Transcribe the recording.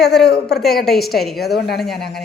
അതൊരു പ്രത്യേക ടേസ്റ്റായിരിക്കും. അതുകൊണ്ടാണ് ഞാൻ അങ്ങനെ.